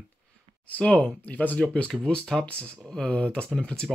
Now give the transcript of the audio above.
So, ich weiß nicht, ob ihr es gewusst habt, dass man im Prinzip